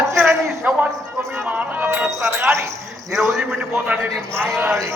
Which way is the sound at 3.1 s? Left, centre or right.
Centre.